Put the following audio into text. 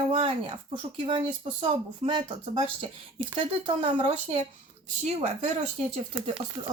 Działania, w poszukiwanie sposobów, metod. Zobaczcie, i wtedy to nam rośnie w siłę, wy rośniecie wtedy.